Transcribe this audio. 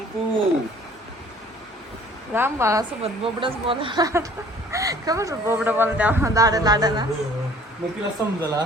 राम बाळासोबत बोबडच बोला का म्हणजे बोबडं बोला त्या दाडा लाडाना. मग तिला समजला.